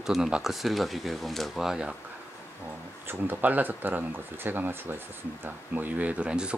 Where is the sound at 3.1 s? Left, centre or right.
Right.